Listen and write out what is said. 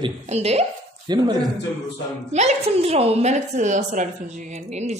እንዴ? የምን መልዕክት? መልዕክት ምንድን ነው? መልዕክት አስተላልፍ እንጂ እንዴ።